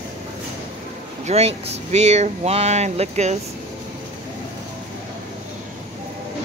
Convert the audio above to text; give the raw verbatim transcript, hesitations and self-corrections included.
Drinks, beer, wine, liquors.